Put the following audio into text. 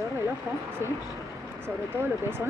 Del ojo, ¿sí? Sobre todo lo que son